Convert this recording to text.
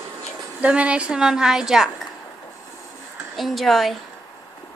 Domination on Hijack. Enjoy.